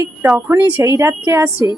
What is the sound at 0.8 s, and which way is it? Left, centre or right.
Speech, right.